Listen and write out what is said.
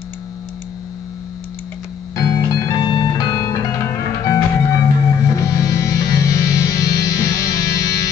(no speech)